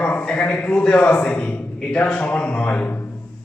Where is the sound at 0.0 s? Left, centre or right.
Centre.